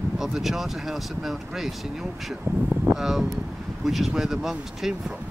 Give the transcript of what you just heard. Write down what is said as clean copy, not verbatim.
of the Charterhouse at Mount Grace in Yorkshire, which is where the monks came from.